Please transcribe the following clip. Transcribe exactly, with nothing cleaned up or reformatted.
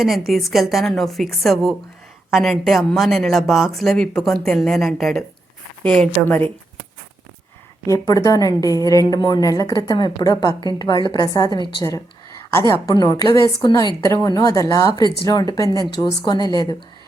నేను తీసుకెళ్తాను, నువ్వు ఫిక్స్ అవ్వు అని అంటే, అమ్మ నేను ఇలా బాక్స్లో విప్పుకొని తినలేనంటాడు. ఏంటో మరి. ఎప్పుడుదోనండి, రెండు మూడు నెలల క్రితం ఎప్పుడో పక్కింటి వాళ్ళు ప్రసాదం ఇచ్చారు. అది అప్పుడు నోట్లో వేసుకున్నాం ఇద్దరమును, అది అలా ఫ్రిడ్జ్లో ఉండిపోయింది, నేను చూసుకోనే లేదు.